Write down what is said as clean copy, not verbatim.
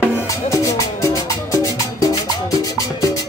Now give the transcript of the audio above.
(no speech)